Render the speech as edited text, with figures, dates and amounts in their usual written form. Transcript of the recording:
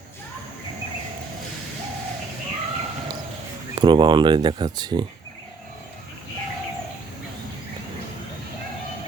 পুরো বাউন্ডারি দেখাচ্ছি।